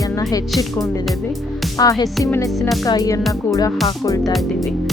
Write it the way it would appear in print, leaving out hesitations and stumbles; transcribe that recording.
ಹೆಚ್ಚಿಟ್ಕೊಂಡಿದ್ದೀವಿ. ಆ ಹಸಿಮೆಣಸಿನಕಾಯಿಯನ್ನು ಕೂಡ ಹಾಕ್ಕೊಳ್ತಾ ಇದ್ದೀವಿ.